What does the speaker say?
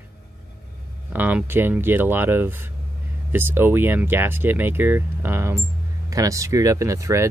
Can get a lot of this OEM gasket maker kind of screwed up in the thread.